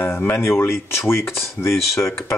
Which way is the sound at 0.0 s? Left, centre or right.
Left.